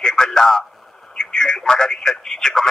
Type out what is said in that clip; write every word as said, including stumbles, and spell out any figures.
Che è quella che più magari si addice come